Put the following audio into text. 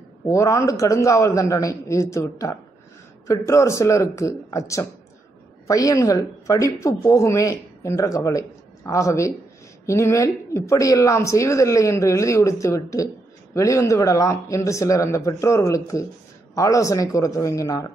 ஓராண்டு கடுங்காவல் தண்டனை விதித்து விட்டார். பெற்றோர் சிலருக்கு அச்சம், பையன்கள் படிப்பு போகுமே என்ற கவலை. ஆகவே இனிமேல் இப்படியெல்லாம் செய்வதில்லை என்று எழுதி கொடுத்துவிட்டு வெளிவந்து விடலாம் என்று சிலர் அந்த பெற்றோர்களுக்கு ஆலோசனை கூற துவங்கினார்.